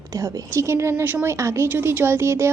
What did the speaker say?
হবে। চিকেন রান্নার সময় আগেই যদি জল দিয়ে দেওয়া।